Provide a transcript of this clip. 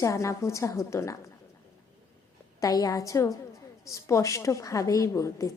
জানা বোঝা হতো না, তাই আজও স্পষ্টভাবেই বলতে।